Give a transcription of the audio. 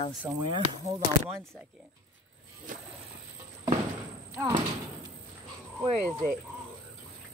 Somewhere. Hold on one second. Oh, where is it?